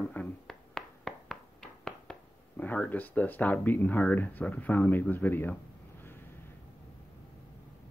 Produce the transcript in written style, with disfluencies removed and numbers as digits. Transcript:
My heart just stopped beating hard, so I could finally make this video.